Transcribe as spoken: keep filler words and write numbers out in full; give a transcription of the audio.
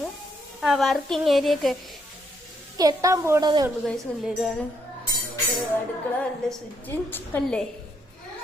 ആ working area ഒക്കെ കെട്ടാൻ പോണതേ ഉള്ളൂ ഗൈസ്. അല്ലേ? ഇതാണ് അടുക്കള, അല്ലേ? സ്വിച്ച് അല്ലേ?